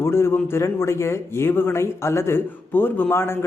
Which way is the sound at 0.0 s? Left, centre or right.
Left.